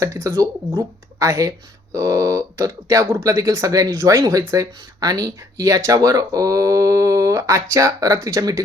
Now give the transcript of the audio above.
साठीचा जो ग्रुप आहे, तर त्या ग्रुपला देखील सगळ्यांनी जॉईन व्हायचं आहे. आणि याच्यावर आजच्या रात्रीच्या मीटिंग.